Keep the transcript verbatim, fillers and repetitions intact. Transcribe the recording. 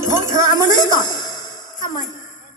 ของเธอเอามานี่ก่อน ทำไม